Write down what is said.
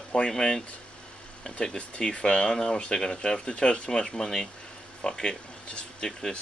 Appointment and take this teeth out. I don't know how much they're gonna charge. If they charge too much money, fuck it. It's just ridiculous.